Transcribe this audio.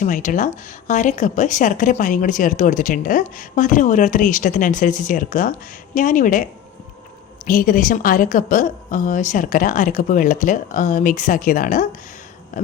ആയിട്ടുള്ള അര കപ്പ് ശർക്കര പാനിയും കൂടി ചേർത്ത് കൊടുത്തിട്ടുണ്ട്. മധുരം ഓരോരുത്തരുടെ ഇഷ്ടത്തിനനുസരിച്ച് ചേർക്കുക. ഞാനിവിടെ ഏകദേശം അര കപ്പ് ശർക്കര അര കപ്പ് വെള്ളത്തിൽ മിക്സാക്കിയതാണ്.